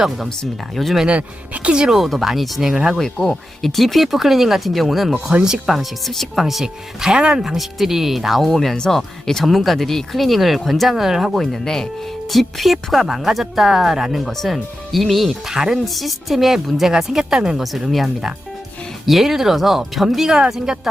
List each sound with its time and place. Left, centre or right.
1.0 s speech: right
2.0 s speech: centre
3.0 s speech: centre
5.3 s speech: centre
5.6 s speech: centre
11.6 s speech: centre